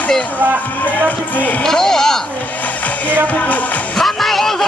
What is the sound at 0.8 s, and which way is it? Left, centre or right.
Speech, left.